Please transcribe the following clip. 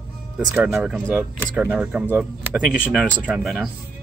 This card never comes up. This card never comes up. I think you should notice the trend by now.